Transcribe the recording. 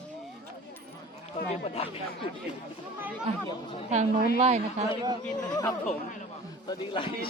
อ่ะทางโน้นไหว้นะคะ สวัสดีคุณวินนะครับผม สวัสดีไลฟ์